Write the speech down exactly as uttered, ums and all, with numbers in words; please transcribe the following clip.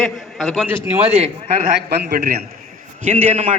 ಅದಕ್ಕೊಂದಿಷ್ಟು ನಿವಾದಿ ಹರಿದು ಹಾಕಿ ಬಂದ್ ಬಿಡ್ರಿ ಅಂತ. ಹಿಂದೆ ಏನು ಮಾಡಿ.